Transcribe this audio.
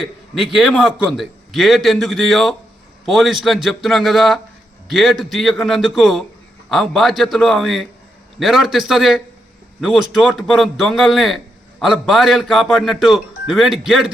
నీకేం హక్కు ఉంది? గేట్ ఎందుకు తీయో? పోలీసులు అని చెప్తున్నాం కదా, గేటు తీయకున్నందుకు ఆమె బాధ్యతలు ఆమె నిర్వర్తిస్తుంది. నువ్వు స్టువర్టుపురం దొంగల్ని వాళ్ళ భార్యలు కాపాడినట్టు నువ్వేంటి గేటు?